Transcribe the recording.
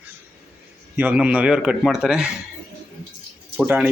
ಇವಾಗ ನಮ್ಮ ನವ್ಯವ್ರು ಕಟ್ ಮಾಡ್ತಾರೆ ಪುಟಾಣಿ.